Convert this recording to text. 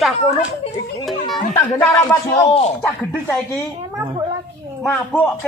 Cah kono iki tanggane Cara pati cah gedhe saiki. Mabuk lagi. Mabuk.